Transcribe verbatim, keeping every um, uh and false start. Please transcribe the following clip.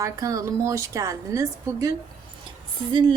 Kanalıma hoş geldiniz. Bugün sizinle